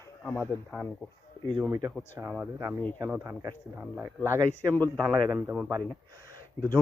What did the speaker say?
আমাদের ধান এই জমিটা হচ্ছে আমাদের। আমি এখানেও ধান কাটছি, ধান লাগাইছি। আমি বলতে ধান লাগাইতে আমি তেমন পারি না, কিন্তু।